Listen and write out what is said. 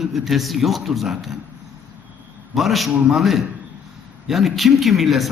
Ötesi yoktur zaten. Barış olmalı. Yani kim kimiyle.